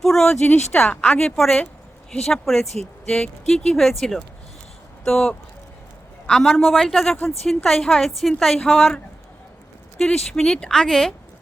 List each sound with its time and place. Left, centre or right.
0.0 s speech: centre
0.4 s a woman's voice: centre
10.0 s speech: centre